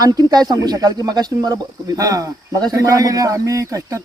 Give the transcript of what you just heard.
आणखीन काय सांगू शकाल की मगाशी तुम्ही मला मगाशी तुम्हाला काय केलं, आम्ही कष्टात.